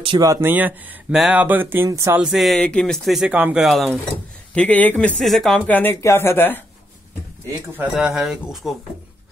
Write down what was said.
अच्छी बात नहीं है। मैं अब 3 साल से एक ही मिस्त्री से काम करा रहा हूँ, ठीक है। एक मिस्त्री से काम कराने का क्या फायदा है? एक फायदा है उसको।